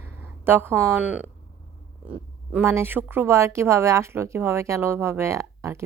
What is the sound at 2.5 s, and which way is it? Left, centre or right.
A woman's voice, centre.